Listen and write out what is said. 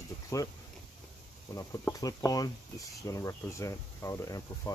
The clip. When I put the clip on, this is going to represent how the Amplifi